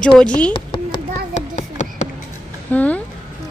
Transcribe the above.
Joji? No, that's a different.